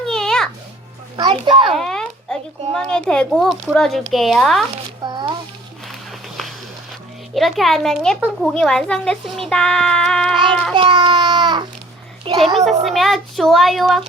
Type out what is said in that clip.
이에요. 이제 여기 구멍에 대고 불어줄게요. 이렇게 하면 예쁜 공이 완성됐습니다. 재밌었으면 좋아요와